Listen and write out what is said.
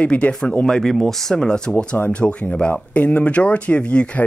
Be different or maybe more similar to what I'm talking about. In the majority of UK